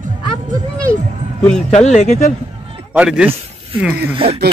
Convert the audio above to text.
आप कितने गई? तू चल, लेके चल। What is this?